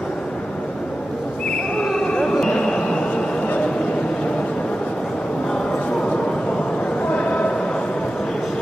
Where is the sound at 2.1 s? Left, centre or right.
Left.